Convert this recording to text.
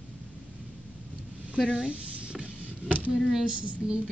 Clitoris. Clitoris is the little